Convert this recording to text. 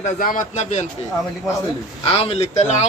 জামাত না বিএনপি? আওয়ামী লীগ। আওয়ামী লীগ। তাহলে।